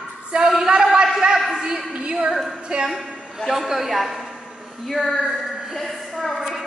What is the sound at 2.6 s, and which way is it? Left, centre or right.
Speech, centre.